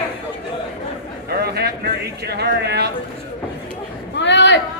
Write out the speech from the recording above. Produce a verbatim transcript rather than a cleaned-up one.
Earl Hepner, eat your heart out. Come on, Ellie.